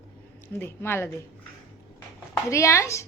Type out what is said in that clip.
दे मला दे. रियांश.